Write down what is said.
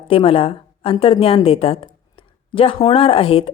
ते मला अंतर्ज्ञान देतात. ज्या होणार आहेत.